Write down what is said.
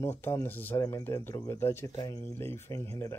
No están necesariamente dentro de Odachi, están en Ile Ife en general.